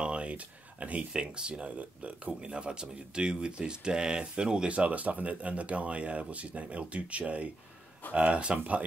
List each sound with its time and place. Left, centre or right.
0.0 s speech: right
4.7 s speech: right